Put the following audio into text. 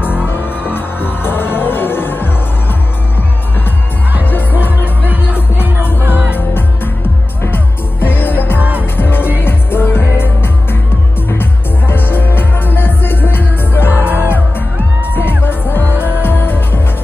I just wanna feel your skin on mine. Feel your eyes do the exploring. Passionate my message when you smile. Take my time.